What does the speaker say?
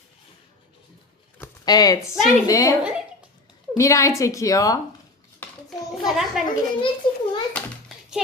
Evet, şimdi Miray çekiyor. Sanat ben Ne çıkmış?